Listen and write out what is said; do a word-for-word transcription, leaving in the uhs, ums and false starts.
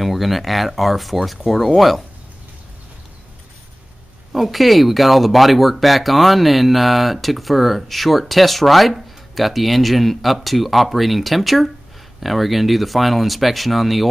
And we're gonna add our fourth quart of oil. Okay, we got all the bodywork back on and uh, took it for a short test ride. Got the engine up to operating temperature. Now we're gonna do the final inspection on the oil.